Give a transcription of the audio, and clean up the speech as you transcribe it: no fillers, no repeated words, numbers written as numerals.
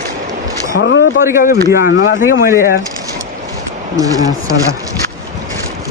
खर्रो तरिकाको भिडियो हान्न लाग्थेँ कि मैले यार। साला।